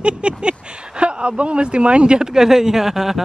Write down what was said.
Abang mesti manjat katanya.